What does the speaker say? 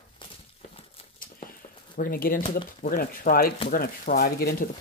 We're going to get into the, we're going to try to get into the